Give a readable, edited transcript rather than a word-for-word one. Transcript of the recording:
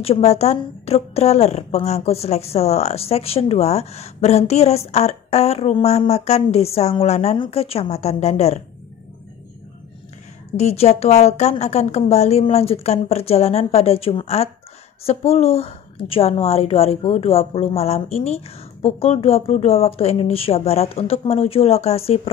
Jembatan truk trailer pengangkut Seleksel Section 2 berhenti rest area rumah makan Desa Ngulanan, Kecamatan Dander. Dijadwalkan akan kembali melanjutkan perjalanan pada Jumat 10 Januari 2020 malam ini pukul 22 waktu Indonesia Barat untuk menuju lokasi.